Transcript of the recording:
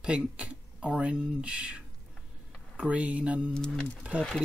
Pink, orange, green and purpley.